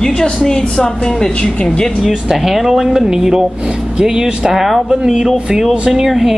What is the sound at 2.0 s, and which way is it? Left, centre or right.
Speech, centre.